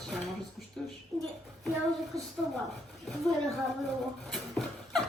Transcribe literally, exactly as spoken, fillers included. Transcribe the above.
Ще, може, скуштуєш? Я, я вже куштував. Виригав його.